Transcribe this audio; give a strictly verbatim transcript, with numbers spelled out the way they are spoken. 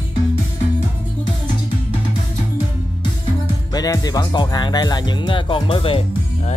Bên em thì vẫn còn hàng, đây là những con mới về. Đấy.